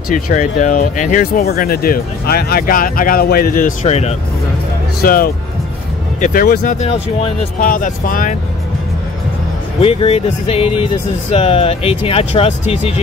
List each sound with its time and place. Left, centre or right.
0.1 s speech: left
5.0 s speech: left
9.8 s speech: left